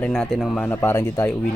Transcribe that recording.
Rin natin ng mana para hindi tayo uwi.